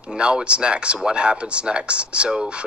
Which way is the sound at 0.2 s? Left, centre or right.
Right.